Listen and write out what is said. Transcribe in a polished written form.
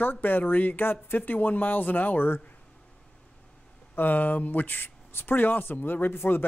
Shark battery got 51 miles an hour, which is pretty awesome. Right before the